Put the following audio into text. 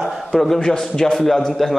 Programas de afiliados